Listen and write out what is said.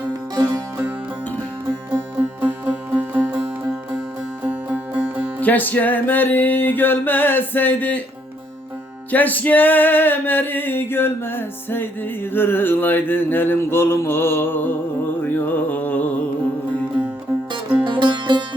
Keşke Meri görmeseydi, keşke Meri görmeseydi, kırılaydın elim kolum oy oy.